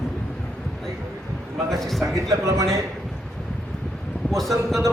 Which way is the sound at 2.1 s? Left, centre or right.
Right.